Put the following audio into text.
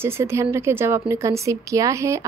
अच्छे से ध्यान रखें, जब आपने कंसीव किया है।